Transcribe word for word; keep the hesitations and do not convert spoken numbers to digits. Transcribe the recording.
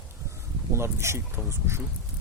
Bunlar dişi tavus kuşu.